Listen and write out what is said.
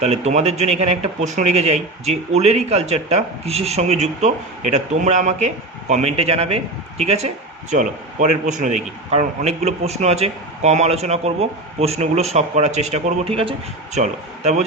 তাহলে তোমাদের জন্য এখানে একটা প্রশ্ন রেখে যাই যে ওলেরিকালচারটা কিসের সঙ্গে যুক্ত, এটা তোমরা আমাকে কমেন্টে জানাবে, ঠিক আছে? চলো পরের প্রশ্ন দেখি, কারণ অনেকগুলো প্রশ্ন আছে, কম আলোচনা করব, প্রশ্নগুলো সব করার চেষ্টা করব, ঠিক আছে? চলো তারপর।